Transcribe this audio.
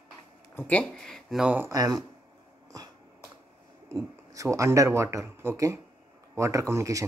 Okay, now I am so underwater. Okay, water communication.